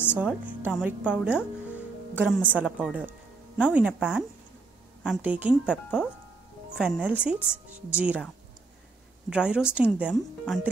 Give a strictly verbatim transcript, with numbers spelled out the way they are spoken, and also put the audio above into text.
Salt, turmeric powder, garam masala powder. Now in a pan, I am taking pepper, fennel seeds, jeera. Dry roasting them until